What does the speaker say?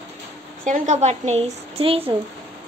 7 का partner is 3. So.